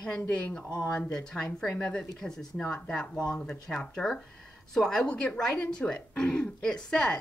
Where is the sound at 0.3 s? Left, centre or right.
Centre.